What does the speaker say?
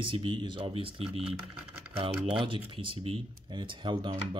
PCB is obviously the logic PCB, and it's held down